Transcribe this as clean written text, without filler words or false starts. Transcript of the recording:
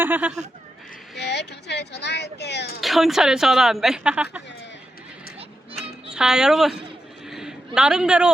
네, 경찰에 전화할게요. 경찰에 전화한대. 자, 여러분. 나름대로.